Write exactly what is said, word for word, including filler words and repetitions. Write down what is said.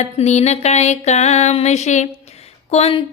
नीन काय काम शे. कोण.